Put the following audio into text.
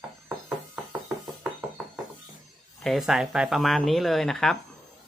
เทใส่ไปประมาณนี้เลยนะครับ